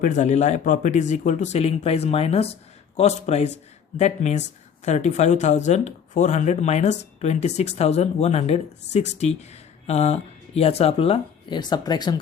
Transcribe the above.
झालेला आहे. Profit is equal to selling price minus cost price. That means 35,400 minus 26,160. याचं आपल्याला सबट्रॅक्शन.